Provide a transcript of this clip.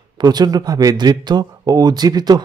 প্রচণ্ডভাবে দৃপ্ত ও উজ্জীবিত।